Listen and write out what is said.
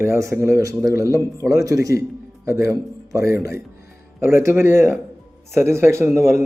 പ്രയാസങ്ങൾ, വിഷമതകളെല്ലാം വളരെ ചുരുക്കി അദ്ദേഹം പറയുകയുണ്ടായി. അവരുടെ ഏറ്റവും വലിയ സാറ്റിസ്ഫാക്ഷൻ എന്ന് പറയുന്നത്.